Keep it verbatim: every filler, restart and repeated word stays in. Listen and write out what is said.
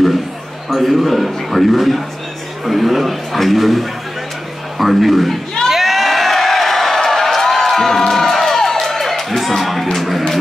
Ready? Are you ready? Are you ready? Are you ready? Are you ready? Are you ready? Yeah! They're ready. They sound like they're ready.